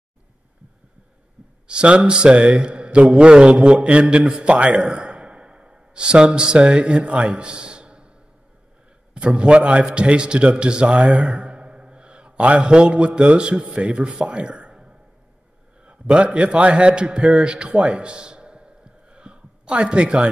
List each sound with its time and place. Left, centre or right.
1.7 s a man's voice: right
2.6 s a sound: centre
3.2 s a man's voice: centre
9.4 s a man's voice: right
11.0 s speech: centre
11.5 s a sound: right
12.6 s a man's voice: centre